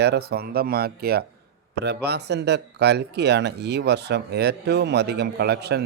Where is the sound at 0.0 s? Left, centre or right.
Right.